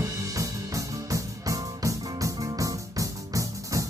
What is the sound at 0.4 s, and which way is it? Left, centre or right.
Music, right.